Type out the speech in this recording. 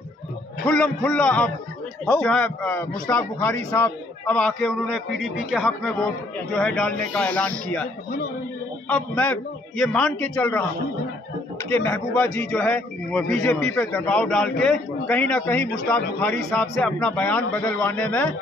खुल्लम खुल्ला अब जो है मुश्ताक बुखारी साहब अब आके उन्होंने पीडीपी के हक में वोट जो है डालने का ऐलान किया है। अब मैं ये मान के चल रहा हूँ कि महबूबा जी जो है बीजेपी पे दबाव डाल के कहीं ना कहीं मुश्ताक बुखारी साहब से अपना बयान बदलवाने में।